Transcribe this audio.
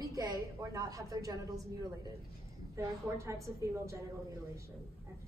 Be gay or not have their genitals mutilated. There are four types of female genital mutilation.